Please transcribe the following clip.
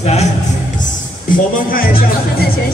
来，我们看一下。